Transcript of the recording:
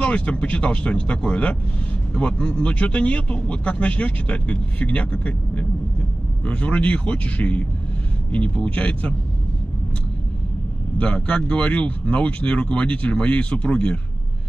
Удовольствием почитал что-нибудь такое, да? Вот, но что-то нету. Вот как начнешь читать, говорит, фигня какая-то. Вроде и хочешь, и не получается. Да, как говорил научный руководитель моей супруги,